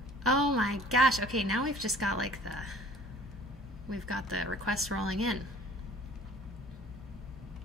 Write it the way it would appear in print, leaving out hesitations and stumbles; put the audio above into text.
Oh my gosh. Okay, now we've just got like we've got the requests rolling in.